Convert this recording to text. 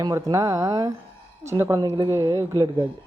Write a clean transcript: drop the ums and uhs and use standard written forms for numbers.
பயமுறுத்துனா சின்ன குழந்தைங்களுக்கு விக்கில் எடுக்காது.